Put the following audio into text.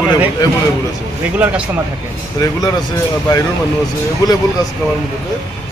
Available আছে। Regular customer থাকে? Regular আছে আৰু বাহিৰৰ মানুহ আছে, এভেইলেবল কাষ্টমাৰ মুঠতে।